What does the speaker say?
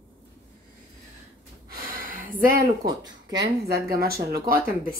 זה עלוקות, כן? זה הדגמה של עלוקות, הם.